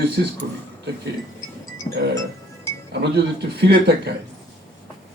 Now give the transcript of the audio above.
করি এটাকে, আমরা যদি একটু ফিরে তাকাই।